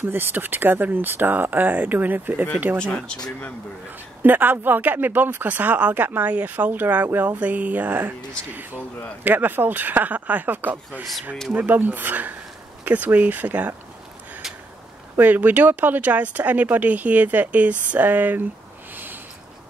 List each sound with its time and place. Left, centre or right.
0.0 s speech: right
2.8 s speech: centre
4.2 s speech: right
9.2 s speech: right
15.1 s speech: right